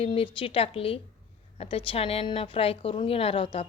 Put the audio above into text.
मिरची टाकली. आता छान यांना फ्राय करून घेणार आहोत.